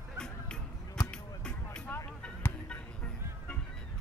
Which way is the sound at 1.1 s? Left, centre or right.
Centre.